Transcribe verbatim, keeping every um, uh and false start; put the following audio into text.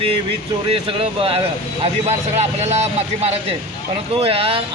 वीज चोरी सगळं ब- अधिभार सगळं आपल्याला माथी मारायचे, परंतु या.